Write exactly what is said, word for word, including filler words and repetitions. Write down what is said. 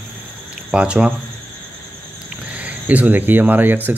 पांचवा, इसमें देखिए हमारा यक्स।